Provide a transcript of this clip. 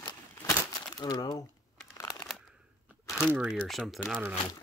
I don't know, hungry or something. I don't know.